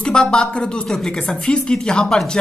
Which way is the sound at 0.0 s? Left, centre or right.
Centre.